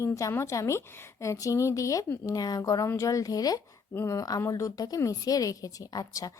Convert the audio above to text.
3 চামচ আমি চিনি দিয়ে গরম জল ঢেলে আমুল দুধটাকে মিশিয়ে রেখেছি। আচ্ছা।